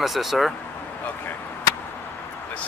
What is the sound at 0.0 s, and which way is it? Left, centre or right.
Speech, centre.